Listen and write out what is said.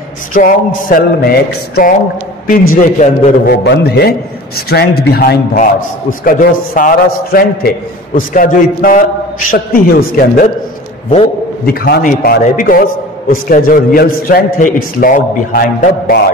Strong cell में, एक strong पिंजरे के अंदर वो बंद है। Strength behind bars, उसका जो सारा स्ट्रेंथ है, उसका जो इतना शक्ति है उसके अंदर, वो दिखा नहीं पा रहे, because उसका जो रियल स्ट्रेंथ है, it's locked behind the bar.